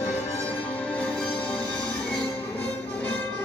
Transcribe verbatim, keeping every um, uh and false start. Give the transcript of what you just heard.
(no speech)